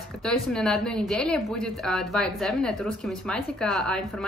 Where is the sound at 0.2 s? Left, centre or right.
Centre.